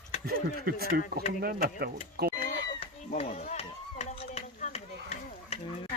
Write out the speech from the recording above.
普通こんなんだったら。ママだって。この群れの幹部ですね。